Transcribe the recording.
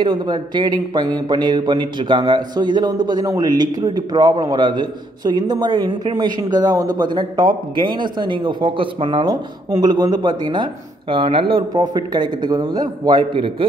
வந்து பார்த்தீங்கன்னா ட்ரேடிங் பண்ணிட்டுருக்காங்க. ஸோ இதில் வந்து பார்த்தீங்கன்னா உங்களுக்கு லிக்விடிட்டி ப்ராப்ளம் வராது. ஸோ இந்த மாதிரி இன்ஃபர்மேஷனுக்கு தான் வந்து பார்த்தீங்கன்னா டாப் கெய்னர்ஸை நீங்கள் ஃபோக்கஸ் பண்ணாலும் உங்களுக்கு வந்து பார்த்தீங்கன்னா நல்ல ஒரு ப்ராஃபிட் கிடைக்கிறதுக்கு வந்து வாய்ப்பு இருக்குது.